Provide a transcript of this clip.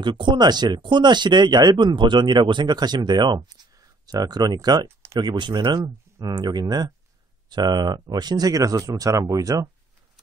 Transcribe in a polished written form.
그 코나실의 얇은 버전이라고 생각하시면 돼요. 자, 그러니까 여기 보시면은 여기 있네. 자, 흰색이라서 좀 잘 안 보이죠?